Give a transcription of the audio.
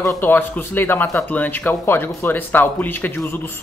Agrotóxicos, Lei da Mata Atlântica, o Código Florestal, Política de Uso do